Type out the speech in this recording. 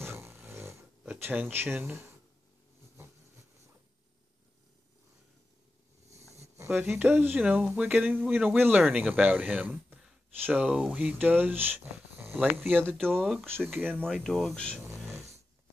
Attention. But he does, you know, we're getting, you know, we're learning about him. So he does like the other dogs. Again, my dogs.